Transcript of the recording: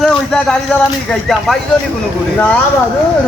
কইছলা গাড়ি চালানি শিখাইতাম, পাইছো নি কুনু করে? না বাবু।